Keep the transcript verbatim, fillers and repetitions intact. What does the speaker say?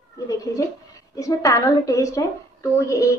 ये देख लीजिए, इसमें पैनल अटैच्ड है। तो ये एक।